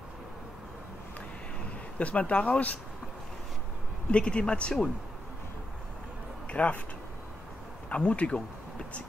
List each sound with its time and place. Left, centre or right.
2.0 s speech: left
4.1 s speech: left
6.5 s speech: left
7.9 s speech: left